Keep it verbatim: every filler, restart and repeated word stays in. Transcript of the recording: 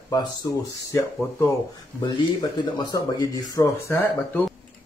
Basuh, siap potong. Beli, lepas tu nak masak bagi defrost sat, lepas tu.